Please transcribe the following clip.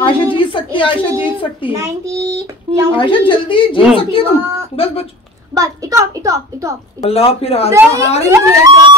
आयशा जीत सकती है, आयशा जीत सकती है। 90। आयशा जल्दी जीत सकती है तुम। बस बस बस, इतो इतो इतो। अल्लाह फिर हार।